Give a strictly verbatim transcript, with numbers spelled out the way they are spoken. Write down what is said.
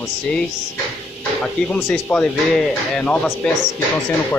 Vocês. Aqui, como vocês podem ver, é novas peças que estão sendo cortadas.